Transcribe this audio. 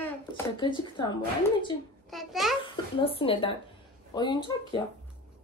Şakacıktan bu anneciğim. Neden? Nasıl neden? Oyuncak ya.